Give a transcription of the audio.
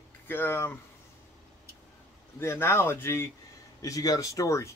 The analogy is you got a storage